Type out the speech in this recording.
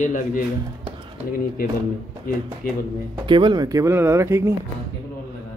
ये लग जाएगा, लेकिन ये केबल में, ये केबल में ज़्यादा ठीक नहीं। हाँ, केबल वाला लगा।